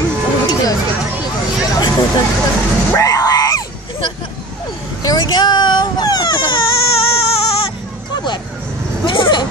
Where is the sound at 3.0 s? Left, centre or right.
Left.